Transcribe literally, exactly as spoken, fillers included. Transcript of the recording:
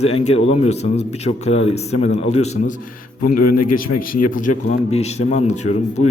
Engel olamıyorsanız, birçok kararı istemeden alıyorsanız bunun önüne geçmek için yapılacak olan bir işlemi anlatıyorum. Bu